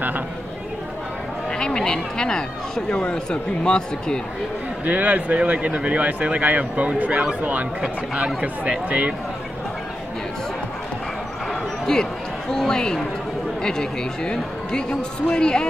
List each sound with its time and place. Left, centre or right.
1.6 s speech: centre
4.8 s speech: right
11.8 s basketball bounce: centre
13.6 s speech: centre